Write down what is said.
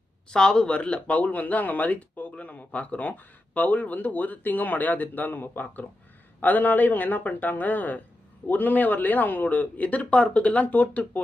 சாவு வரல. பவுல் வந்து அங்கே மரித்து போகல நம்ம பார்க்குறோம். பவுல் வந்து ஒரு தீங்கும் அடையாது இருந்தால் நம்ம பார்க்குறோம். அதனால இவங்க என்ன பண்ணிட்டாங்க, ஒன்றுமே வரலையே அவங்களோட எதிர்பார்ப்புகள்லாம் தோற்று.